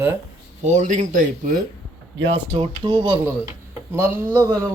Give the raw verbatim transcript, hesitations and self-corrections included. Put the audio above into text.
Folding type gas stove two burner, നല്ല വില.